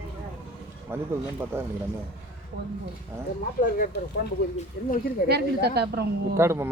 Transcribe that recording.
மஞ்சத்தூள் தான் பார்த்தா நினைக்கிறேன். மாப்பிள்ளை இருக்காரு, குழம்பு கொதிக்குது. என்ன வச்சிருக்காரு? இறக்கிட்டு தாத்தா அப்புறம். காடு.